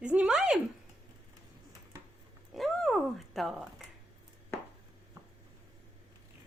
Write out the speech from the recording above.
Знімаємо? Ну, так.